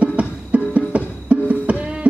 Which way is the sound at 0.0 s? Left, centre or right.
Right.